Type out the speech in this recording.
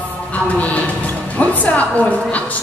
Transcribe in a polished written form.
Armani Munzer und